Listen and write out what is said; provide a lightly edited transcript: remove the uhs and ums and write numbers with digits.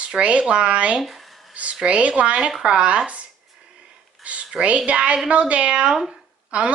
Straight line, straight line across, straight diagonal down on the